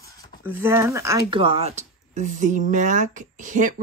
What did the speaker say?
Then I got the MAC Hit